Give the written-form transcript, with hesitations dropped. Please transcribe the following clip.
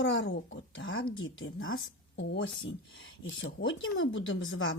Пора року. Так, діти, в нас осінь. І сьогодні ми будемо з вами.